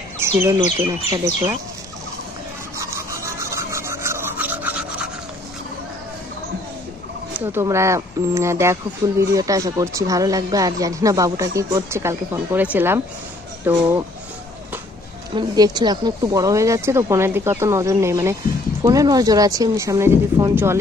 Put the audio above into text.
ছিল নতুন একটা দেখলাম। তো তোমরা দেখো ফুল ভিডিওটা, আশা করছি ভালো লাগবে। আর জানি না বাবুটা কি করছে, কালকে ফোন করেছিলাম তো মানে দেখছিল, এখন একটু বড় হয়ে যাচ্ছে তো ফোনের দিকে অত নজর নেই, মানে ফোনে নজর আছে এমনি সামনে যদি ফোন চলে।